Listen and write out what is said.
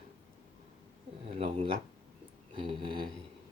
รองรับ